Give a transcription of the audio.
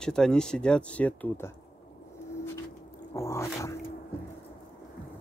Значит, они сидят все тут. Вот он.